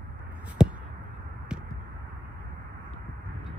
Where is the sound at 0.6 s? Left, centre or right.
Centre.